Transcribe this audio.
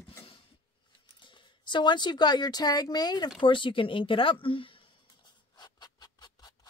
So once you've got your tag made, of course you can ink it up.